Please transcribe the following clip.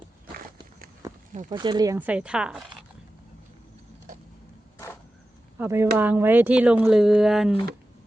เราก็จะเรียงใส่ถาด เอาไปวางไว้ที่โรงเรือน